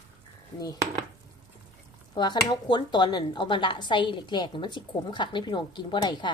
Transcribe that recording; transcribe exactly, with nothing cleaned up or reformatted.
นี่ เพราะว่าคันเฮาคนตอนนั้นเอามะระใส่แรกๆนี่มันสิขมคักเลยพี่น้องกินบ่ได้ค่ะ